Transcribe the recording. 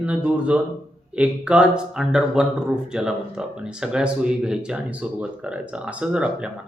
दूर जाऊन एकाच under one roof ज्याला म्हणतो आपण, हे सगळ्या सोयी घ्यायच्या आणि सुरुवात करायचं, असं जर आपल्या मनात.